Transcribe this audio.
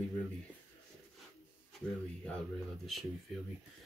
Really, really, I really love this shoe, you feel me?